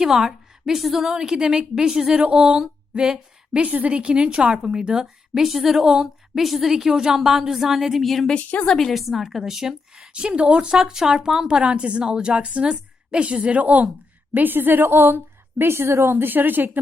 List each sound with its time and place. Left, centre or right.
0.0 s a woman's voice: centre
3.7 s a woman's voice: right; by 8.3 s centre
8.3 s a woman's voice: left
8.6 s a woman's voice: centre
8.9 s a woman's voice: centre
10.1 s a woman's voice: right